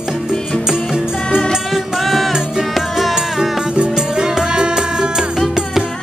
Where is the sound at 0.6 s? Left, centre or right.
Centre.